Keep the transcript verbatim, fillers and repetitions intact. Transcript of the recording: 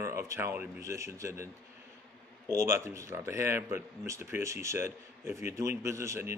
Of talented musicians, and then all about the music, not the hair. But Mister Pearcy said, if you're doing business and you're